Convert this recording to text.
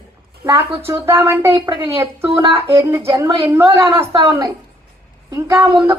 నాకు చూద్దామంటే ఇప్పుడు ఎత్తున ఎన్ని జన్మలు ఎన్నో కాని వస్తా ఉన్నాయి. ఇంకా ముందుకు.